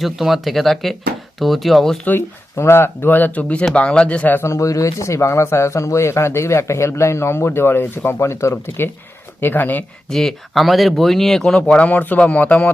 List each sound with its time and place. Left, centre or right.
0.0 s speech: centre
2.0 s speech: left; by 4.4 s centre
4.4 s speech: left
9.4 s speech: left
10.1 s speech: centre
11.6 s speech: centre